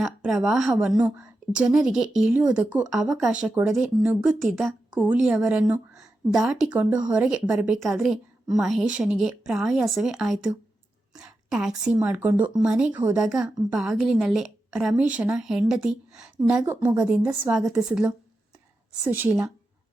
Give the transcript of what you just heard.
ಪ್ರವಾಹವನ್ನು ಜನರಿಗೆ ಇಳಿಯೋದಕ್ಕೂ ಅವಕಾಶ ಕೊಡದೆ ನುಗ್ಗುತ್ತಿದ್ದ ಕೂಲಿಯವರನ್ನು ದಾಟಿಕೊಂಡು ಹೊರಗೆ ಬರಬೇಕಾದ್ರೆ ಮಹೇಶನಿಗೆ ಪ್ರಯಾಸವೇ ಆಯಿತು. ಟ್ಯಾಕ್ಸಿ ಮಾಡಿಕೊಂಡು ಮನೆಗೆ ಹೋದಾಗ ಬಾಗಿಲಿನಲ್ಲೇ ರಮೇಶನ ಹೆಂಡತಿ ನಗು ಮೊಗದಿಂದ ಸ್ವಾಗತಿಸಿದ್ಲು. ಸುಶೀಲಾ.